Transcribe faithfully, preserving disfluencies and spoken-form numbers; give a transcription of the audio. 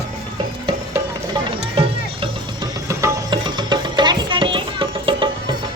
या ठिकाणी.